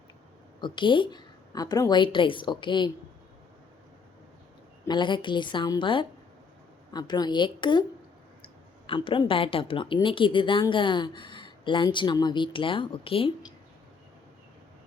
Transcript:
Okay, அப்புறம் white rice. Okay, மிளகாக்கிளி sambar, அப்புறம் egg, அப்புறம் பேட் அப்பளம். இன்றைக்கி இதுதாங்க லன்ச் நம்ம வீட்டில். ஓகே.